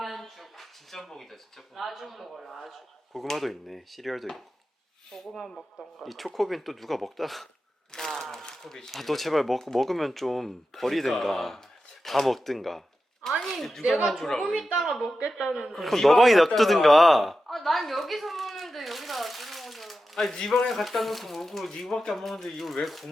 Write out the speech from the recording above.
진짬뽕이다, 진짬뽕. 라죽 먹어, 라죽. 고구마도 있네. 시리얼도 있고. 고구마 먹던가. 이 초코빈 또 누가 먹다가 나. 초코비. 아, 너 제발 먹으면 좀 버리든가 다 먹든가. 누가 아니, 내가 먹으라고, 조금 있다가 먹겠다는데. 그럼 너 방에 놔두든가. 아, 난 여기서 먹는데 여기다 놔두는 거잖아. 아니, 네 방에 갖다 놓고 먹고 네 밖에 안 먹는데 이걸 왜?